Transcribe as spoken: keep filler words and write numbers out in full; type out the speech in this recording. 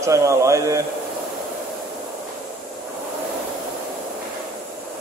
Čaj malo, ajde.